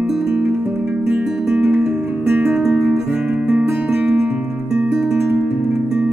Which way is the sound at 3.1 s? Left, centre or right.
Right.